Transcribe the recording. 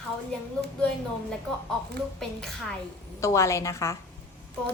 เขาเลี้ยงลูกด้วยนมแล้วก็ออกลูกเป็นไข่ ตัวอะไรนะคะ ตัว